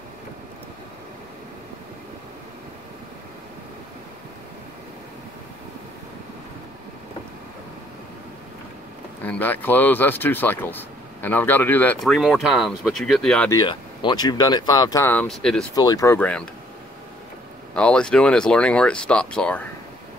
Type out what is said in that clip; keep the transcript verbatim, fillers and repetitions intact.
And back close, that's two cycles. And I've got to do that three more times, but you get the idea. Once you've done it five times, it is fully programmed. All it's doing is learning where its stops are.